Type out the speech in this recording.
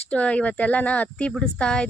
ಇವತ್ತೆಲ್ಲನ ಹತ್ತಿ ಬಿಡಿಸ್ತಾ.